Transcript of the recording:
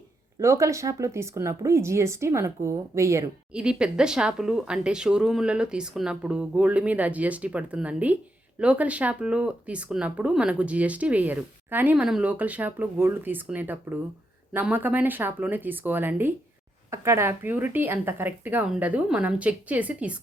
Local షాప్లో తీసుకున్నప్పుడు ఈ జిఎస్టీ మనకు వెయ్యరు. ఇది పెద్ద షాపులు అంటే షోరూములలో తీసుకున్నప్పుడు గోల్డ్ మీద జిఎస్టీ పడుతుందండి. లోకల్ షాప్లో తీసుకున్నప్పుడు మనకు జిఎస్టీ వేయరు. కానీ మనం లోకల్ షాప్లో గోల్డ్ తీసుకునేటప్పుడు నమ్మకమైన షాప్లోనే తీసుకోవాలండి. అక్కడ ప్యూరిటీ అంత కరెక్ట్గా ఉండదు. మనం చెక్ చేసి తీసుకోవాలి.